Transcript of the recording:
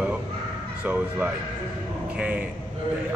So it's like, you can't,